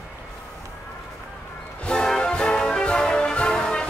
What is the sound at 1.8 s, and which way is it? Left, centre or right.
Music, centre.